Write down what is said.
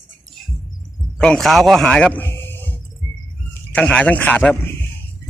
รองเท้าก็หายครับ ทั้งหายทั้งขาดครับ